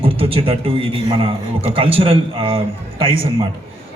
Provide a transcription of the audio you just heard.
గుర్తొచ్చేటట్టు ఇది మన ఒక కల్చరల్ టైస్ అన్నమాట.